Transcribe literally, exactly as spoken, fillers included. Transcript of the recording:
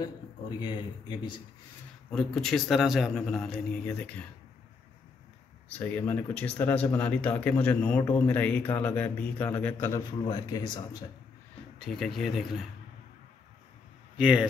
और ये A B C, और कुछ इस तरह से आपने बना लेनी है। ये देखें, सही है, मैंने कुछ इस तरह से बना ली ताकि मुझे नोट हो मेरा ए कहाँ लगा है, बी कहाँ लगा है, कलरफुल वायर के हिसाब से, ठीक है। ये देख लें, ये है।